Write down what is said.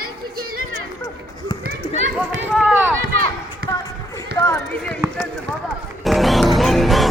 Tamam, video izlendi baba.